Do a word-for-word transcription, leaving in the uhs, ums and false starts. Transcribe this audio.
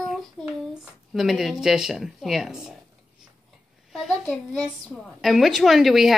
Limited edition, yes. But look at this one. And which one do we have?